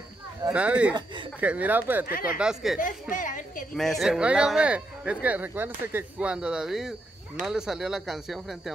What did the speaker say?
Sabi, que mira pues, ¿te acordás que? Espera, a ver qué dice. Oiga, pues, es que recuérdense que cuando David no le salió la canción frente a